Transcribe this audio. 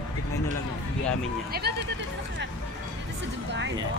Tignan nyo lang yan. Hindi amin yan. Ito, dito, dito, dito. Dito sa Dubai. Yeah.